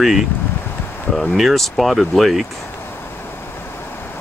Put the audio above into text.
Near Spotted Lake.